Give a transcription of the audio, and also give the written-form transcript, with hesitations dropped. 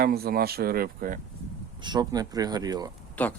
За нашою рибкою, щоб не пригоріло. Так,